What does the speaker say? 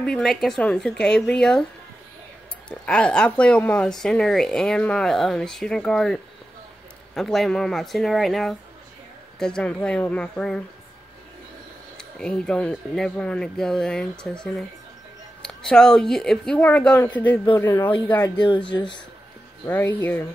Be making some 2K videos. I play on my center and my shooting guard. I'm playing on my center right now because I'm playing with my friend, and he don't never want to go into center. So if you want to go into this building, all you gotta do is just right here.